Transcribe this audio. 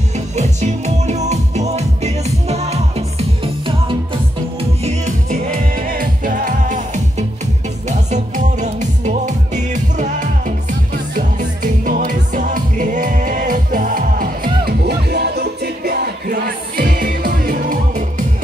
Почему любовь без нас там тоскует где-то? За забором слов и фраз, за стеной запрета. Украду тебя красивую.